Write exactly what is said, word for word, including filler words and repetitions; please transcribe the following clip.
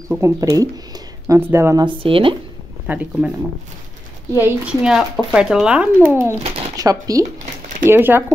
Que eu comprei antes dela nascer, né? Tá ali comendo a mão. E aí tinha oferta lá no Shopee e eu já